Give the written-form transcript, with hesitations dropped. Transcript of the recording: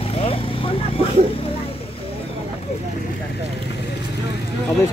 अब।